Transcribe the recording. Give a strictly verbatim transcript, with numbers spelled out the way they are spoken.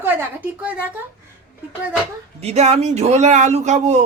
করে দেখা, ঠিক করে দেখা, ঠিক করে দেখা। দিদা, আমি ঝোল আর আলু খাবো।